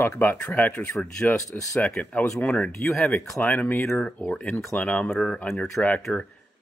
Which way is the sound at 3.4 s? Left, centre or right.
Left.